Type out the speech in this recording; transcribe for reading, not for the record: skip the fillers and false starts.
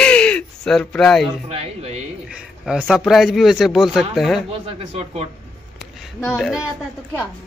Surprise. Surprise भाई। Surprise भी वैसे बोल सकते हैं। बोल सकते हैं शॉर्टकट। ना नहीं आता है तो क्या?